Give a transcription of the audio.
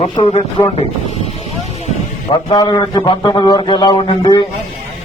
గుర్తుకు తెచ్చుకోండి. 14 నుంచి 19 వరకు ఎలా ఉండింది?